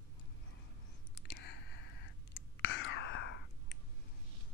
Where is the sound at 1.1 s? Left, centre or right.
Left.